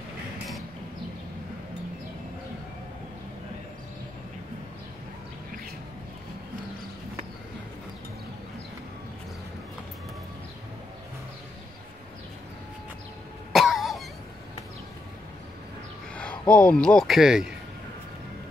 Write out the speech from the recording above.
Unlucky.